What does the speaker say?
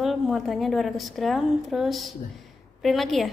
Muatannya 200 gram, terus print lagi ya?